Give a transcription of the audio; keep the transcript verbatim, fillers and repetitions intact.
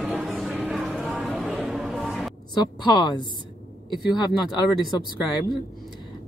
So pause if you have not already subscribed.